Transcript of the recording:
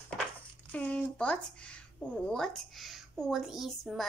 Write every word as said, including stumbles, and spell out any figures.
Mm, but what what is my